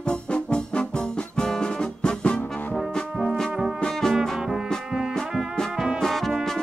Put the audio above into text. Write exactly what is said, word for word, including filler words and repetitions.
(no speech)